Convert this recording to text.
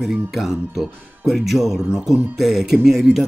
Per incanto, quel giorno con te che mi hai ridato.